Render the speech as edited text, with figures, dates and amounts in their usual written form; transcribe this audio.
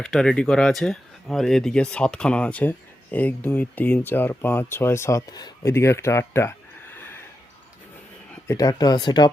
একটা রেডি করা আছে, আর এদিকে 7খানা আছে, 1 2 3 4 5 6 7, ওইদিকে একটা 8টা। এটা একটা সেট।